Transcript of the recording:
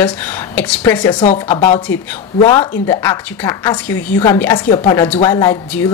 Just express yourself about it while in the act. You can be asking your partner, do you